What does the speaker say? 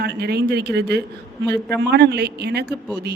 நிறைந்திருக்கிறது. உமது பிரமாணங்களை எனக்கு போதியும்.